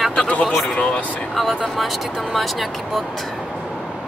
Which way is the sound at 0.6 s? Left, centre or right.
Left.